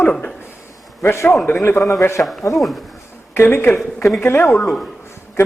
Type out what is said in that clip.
ഉണ്ട്. വിഷമുണ്ട്, നിങ്ങൾ ഈ പറയുന്ന വിഷം അതുമുണ്ട്. കെമിക്കലേ ഉള്ളൂ.